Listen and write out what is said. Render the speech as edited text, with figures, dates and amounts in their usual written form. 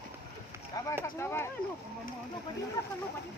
จับไว้ครับจับไว้ ลูกสวัสดีครับลูกสวัสดี